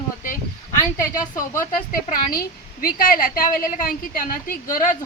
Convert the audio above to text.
होते आणि त्याच्यासोबतच ते प्राणी विकायला त्यावेळेला, कारण की त्यांना ती गरज.